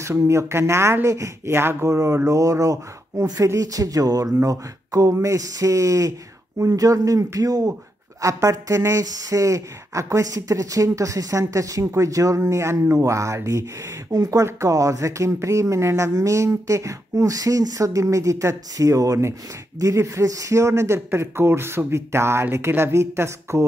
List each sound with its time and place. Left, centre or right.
0.0 s a man's voice: right
8.2 s speech: right
14.1 s speech: right
14.4 s speech: right
19.8 s a man's voice: right